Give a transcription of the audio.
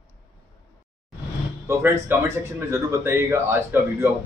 तो friends, comment section में जरूर बताइएगा आज का वीडियो आपको।